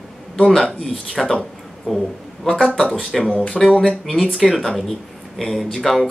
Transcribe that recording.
どんないい弾き方をこう分かったとしても、それをね、身につけるために、時間を